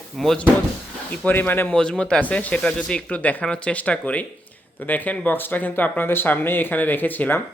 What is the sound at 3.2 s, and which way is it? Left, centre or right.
Speech, left.